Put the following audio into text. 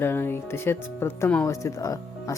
तसेच प्रथम अवस्थेत.